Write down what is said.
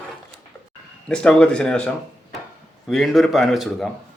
ഇനി സ്റ്റവ് കത്തിച്ചതിന് ശേഷം വീണ്ടും ഒരു പാൻ വെച്ച് കൊടുക്കാം.